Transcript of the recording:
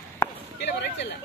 கீழே ரைட் சைடுல.